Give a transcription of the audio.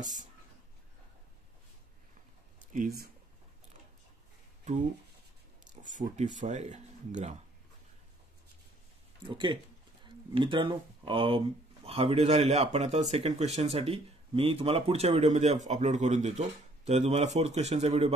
Is 245 gram. Okay मित्रांनो, हा video झालेला आहे. आपण आता सेकंड क्वेश्चनसाठी मी तुम्हाला पुढच्या व्हिडिओमध्ये अपलोड करून देतो. तर तुम्हाला फोर्थ क्वेश्चनचा व्हिडिओ.